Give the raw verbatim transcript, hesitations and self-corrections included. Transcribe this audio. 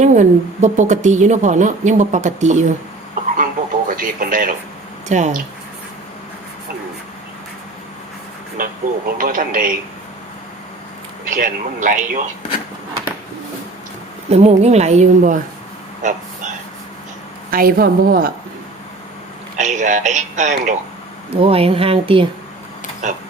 ยังเงินบ่ปกติอยู่เนาะพ่อเนาะยังบ่ปกติอยู่ มันบ่ปกติปานใดหรอก จ้า มันนักลูกมันบ่ทันได้แขนมันไหลอยู่ น้ำมูกยังไหลอยู่แม่นบ่ ครับ ไอพร้อมบ่พ่อ ไอ้ก็ไอ้ห้างดอก โอ้ไอห่างๆติ ครับ